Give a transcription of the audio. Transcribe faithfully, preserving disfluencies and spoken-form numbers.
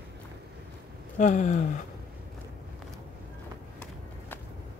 아.